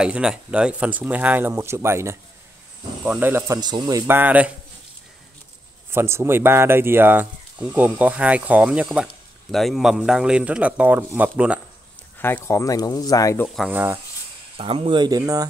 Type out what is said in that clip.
Thôi này. Đấy, phần số 12 là 1,7 triệu này. Còn đây là phần số 13 đây. Phần số 13 đây thì cũng gồm có hai khóm nhé các bạn. Đấy, mầm đang lên rất là to mập luôn ạ. Hai khóm này nó cũng dài độ khoảng 80 đến.